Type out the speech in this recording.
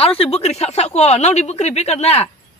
Aro se bwkrwi sak sak kho, nang di bwkrwi bekar na.